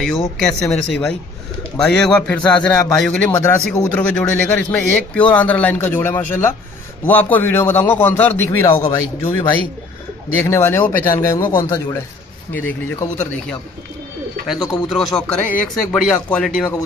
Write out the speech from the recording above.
भाइयों कैसे मेरे सही भाई। भाइयों एक बार फिर से हाजिर है आप भाइयों के लिए मद्रासी कबूतरों के जोड़े लेकर। इसमें एक प्योर आंध्रा लाइन का जोड़ा है माशाल्लाह, वो आपको वीडियो में बताऊंगा कौन सा, और दिख भी रहा होगा भाई, जो भी भाई देखने वाले हो पहचान गए होंगे कौन सा जोड़ा है। ये देख लीजिए कबूतर, देखिए आप पहले तो कबूतर का शौक करें, एक से एक बढ़िया क्वालिटी में कबूतर।